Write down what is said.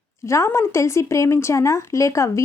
రామ్ అని తెలిసి ప్రేమించానా లేక?